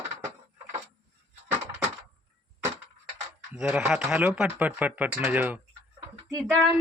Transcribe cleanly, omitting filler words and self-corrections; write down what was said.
जरा हात हलव पटपट पटपट म्हणजे. ती दळण.